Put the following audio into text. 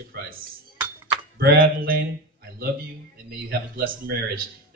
Christ. Brad and Lane, I love you, and may you have a blessed marriage.